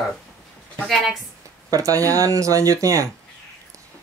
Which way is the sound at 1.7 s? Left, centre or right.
Right.